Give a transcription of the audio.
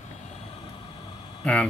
And